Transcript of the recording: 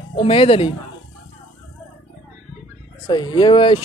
उमेद अली। सही, ये।